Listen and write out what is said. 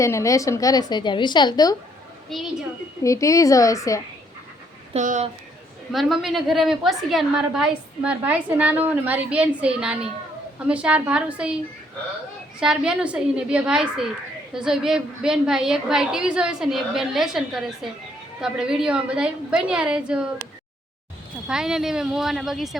એને લેસન કરે છે અત્યારે. વિશાલ, તું? ટીવી જો. એ ટીવી જોવે છે. તો મારા મમ્મીના ઘરે અમે પહોંચી ગયા ને મારા ભાઈ છે નાનો અને મારી બેન છે એ નાની. અમે ચાર ભારું છે, ચાર બેનો છે ને બે ભાઈ છે. તો જો બે બેન ભાઈ, એક ભાઈ ટીવી જોવે છે ને એક બેન લેસન કરે છે. તો આપણે વિડીયોમાં બધા બન્યા રહેજો. તો ફાઇનલી અમે મોવાના બગીચે.